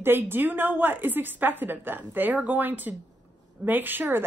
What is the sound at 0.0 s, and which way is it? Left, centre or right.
A woman's voice, right.